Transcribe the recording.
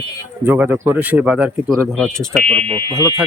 যোগাযোগ করে সেই বাজারকে তুলে ধরার চেষ্টা করব। ভালো থাকবেন।